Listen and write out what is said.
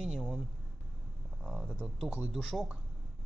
Он вот этот вот тухлый душок.